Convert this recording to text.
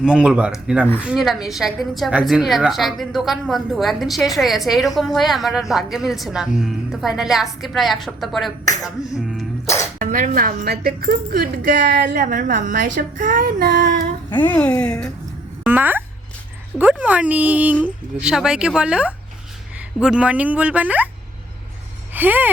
মঙ্গলবার নিরামিষ। নিরামিষ, একদিন ইচ্ছা করেছে নিরামিষ, একদিন দোকান বন্ধ, একদিন শেষ হয়ে গেছে, এইরকম হয়ে আমার আর ভাগ্যে মিলছে না। তো ফাইনালি আজকে প্রায় এক সপ্তাহ পরে পেলাম। আমার মাম্মা তো খুব গুড গার্ল, আমার মাম্মা এসব খায় না। মা গুড মর্নিং সবাইকে বলো, গুড মর্নিং বলবা না? হ্যাঁ।